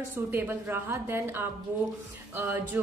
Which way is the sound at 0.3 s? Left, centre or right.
Right.